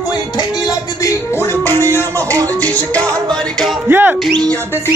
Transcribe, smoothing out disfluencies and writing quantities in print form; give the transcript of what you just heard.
کوئی ٹھگی لگدی، ہن بنیا ماحول جی شکار ورگا۔ دنیا دے۔